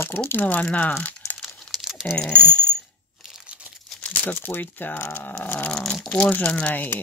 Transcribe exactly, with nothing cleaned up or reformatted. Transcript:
Крупного на э, какой-то кожаной.